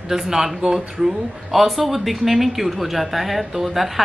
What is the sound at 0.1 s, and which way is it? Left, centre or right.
Speech, centre.